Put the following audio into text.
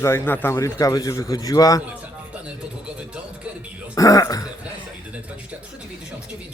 Inna tam rybka będzie wychodziła.